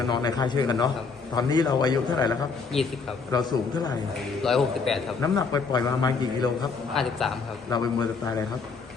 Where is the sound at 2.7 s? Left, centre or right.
Centre.